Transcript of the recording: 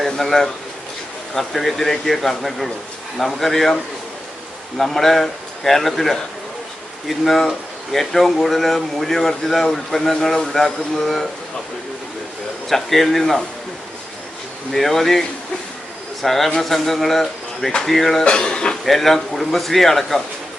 എന്നുള്ള കർത്തവ്യത്തിലേക്ക് കടന്നിട്ടുള്ളത്. നമുക്കറിയാം, നമ്മുടെ കേരളത്തിൽ ഇന്ന് ഏറ്റവും കൂടുതൽ മൂല്യവർദ്ധിത ഉൽപ്പന്നങ്ങൾ ഉണ്ടാക്കുന്നത് ചക്കയിൽ നിന്നാണ്. നിരവധി സഹകരണ സംഘങ്ങൾ, വ്യക്തികൾ എല്ലാം, കുടുംബശ്രീ അടക്കം.